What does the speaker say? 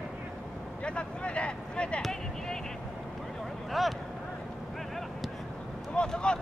皆さん詰めて詰めて。そこそこ。